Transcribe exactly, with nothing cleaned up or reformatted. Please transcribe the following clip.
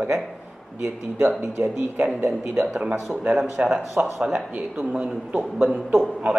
Sebagai dia tidak dijadikan dan tidak termasuk dalam syarat sah solat, iaitu menutup bentuk aurat.